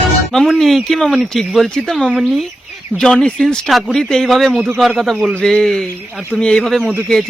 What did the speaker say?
মামুনি, কি মামুনি, ঠিক বলছি তো মামুনি? জনি সিন্স ঠাকুরই তো এইভাবে মধু খাওয়ার কথা বলবে, আর তুমি এইভাবে মধু খেয়েছো।